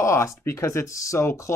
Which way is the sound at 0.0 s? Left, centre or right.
Left.